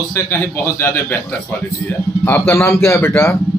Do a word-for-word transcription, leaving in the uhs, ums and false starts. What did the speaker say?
उससे कहीं बहुत ज़्यादा बेहतर क्वालिटी है। आपका नाम क्या है बेटा?